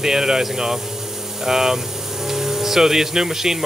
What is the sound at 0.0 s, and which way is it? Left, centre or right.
Speech, centre.